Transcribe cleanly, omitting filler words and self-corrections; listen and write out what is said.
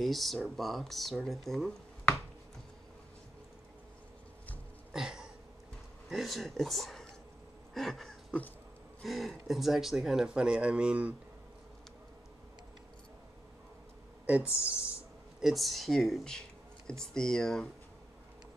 Case or box sort of thing. It's actually kind of funny. I mean, it's huge. It's the